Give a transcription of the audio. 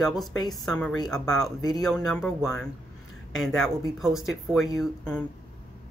Double space summary about video number 1, and that will be posted for you on.